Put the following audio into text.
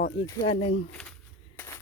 อีกเทื่อหนึ่ง